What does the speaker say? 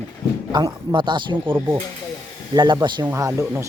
Ang mataas yung kurbo, lalabas yung halo ng.